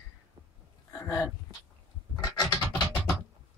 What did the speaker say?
And then